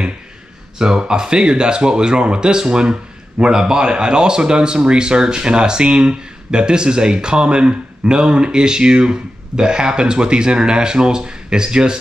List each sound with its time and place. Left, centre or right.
0.7 s speech: right